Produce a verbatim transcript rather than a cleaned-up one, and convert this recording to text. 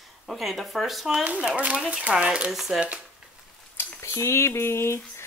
Okay, the first one that we're going to try is the P B.